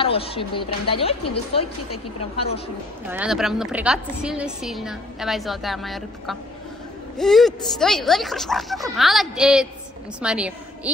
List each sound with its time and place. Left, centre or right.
0.0 s speech: centre
3.1 s a woman's voice: centre